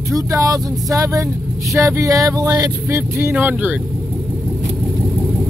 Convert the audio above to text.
2007 Chevy Avalanche 1500.